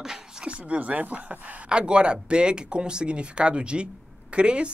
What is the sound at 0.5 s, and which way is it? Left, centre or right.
Speech, right.